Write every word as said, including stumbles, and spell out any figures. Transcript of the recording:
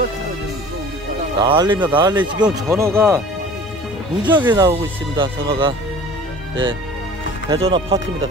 난리입니다, 난리. 지금 전어가 무지하게 나오고 있습니다. 전어가. 예, 대전어 파티입니다.